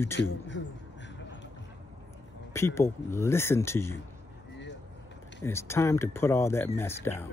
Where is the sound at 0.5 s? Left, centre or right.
Left.